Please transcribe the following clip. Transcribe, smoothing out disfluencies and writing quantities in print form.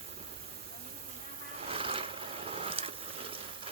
ตรงนี้คือหน้าบ้าน